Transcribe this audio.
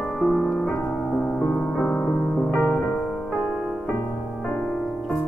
(no speech)